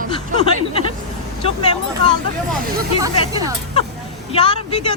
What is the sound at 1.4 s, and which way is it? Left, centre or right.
Speech, centre.